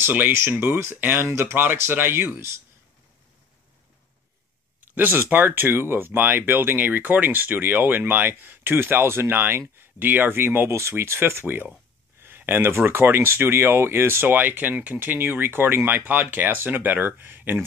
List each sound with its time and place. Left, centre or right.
0.0 s speech: right
4.9 s speech: right